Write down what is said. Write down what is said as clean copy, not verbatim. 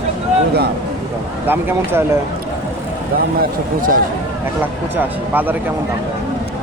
দাম। দাম কেমন চাইলে? দাম 185। 1,85,000। বাজারে কেমন দাম দেয়?